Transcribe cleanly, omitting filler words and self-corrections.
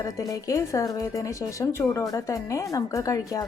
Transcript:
പാത്രത്തിലേക്ക് സെർവ് ചെയ്തതിന് ശേഷം ചൂടോടെ തന്നെ നമുക്ക് കഴിക്കാം.